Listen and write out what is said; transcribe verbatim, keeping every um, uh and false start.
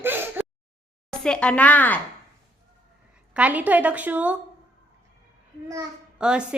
से अनार. काय लिहितोय दक्षू? अ से.